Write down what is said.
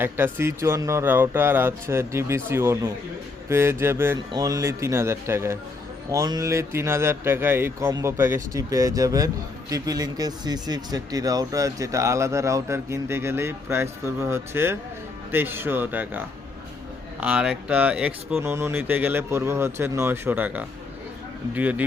একটা C54 router আছে DBC অনু পেয়ে যাবেন অনলি 3000 টাকায়। অনলি 3000 টাকায় এই কম্বো প্যাকেজটি পেয়ে যাবেন। টিপি লিঙ্কের C6 একটি রাউটার, যেটা আলাদা রাউটার কিনতে গেলেই প্রাইস পড়বে হচ্ছে 2300 টাকা। আর একটা এক্সপোন অনু নিতে গেলে পড়বে হচ্ছে 900 টাকা।